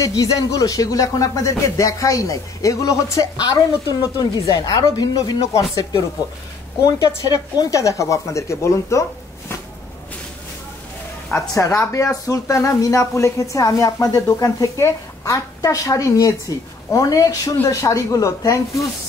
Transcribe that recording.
ডিজাইনগুলো সেগুলো এখন আপনাদেরকে দেখাই নাই, এগুলো হচ্ছে আরো নতুন নতুন ডিজাইন, আরো ভিন্ন ভিন্ন কনসেপ্টের উপর। কোনটা ছেড়ে কোনটা দেখাবো আপনাদেরকে বলুন তো? আচ্ছা, রাবেয়া সুলতানা মিনাপু লিখেছে, আমি আপনাদের দোকান থেকে 8টা শাড়ি নিয়েছি, অনেক সুন্দর শাড়িগুলো, thank you.